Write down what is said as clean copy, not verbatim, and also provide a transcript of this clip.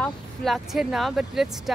লাগছে না, but let's.